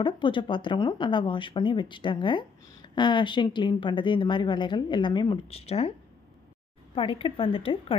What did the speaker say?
பூஜை பாத்திரங்களும் நல்லா வாஷ் பண்ணி வச்சுட்டேங்க. ஷிங்க் க்ளீன் பண்ணுறது இந்த மாதிரி வேலைகள் எல்லாமே முடிச்சிட்டேன். படிக்கட் வந்துட்டு.